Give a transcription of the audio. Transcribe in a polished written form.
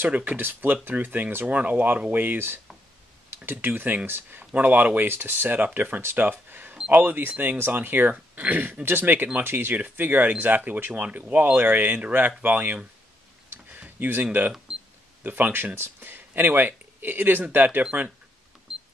Sort of could just flip through things. There weren't a lot of ways to do things. There weren't a lot of ways to set up different stuff. All of these things on here just make it much easier to figure out exactly what you want to do. Wall area, indirect, volume, using the functions. Anyway, it isn't that different.